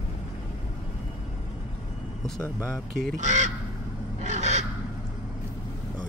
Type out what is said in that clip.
What's up, Bob Kitty? Oh,